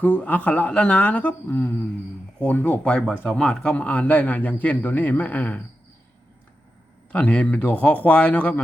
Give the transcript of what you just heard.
คืออักขระล้านนานะครับ คนทั่วไปบ่สามารถเข้ามาอ่านได้นะ อย่างเช่นตั๋วนี้หันก่อ ต้านหันเป๋นตั๋วคอควายนะครับ